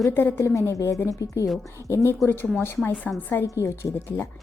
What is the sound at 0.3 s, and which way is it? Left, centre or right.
A woman's voice, left.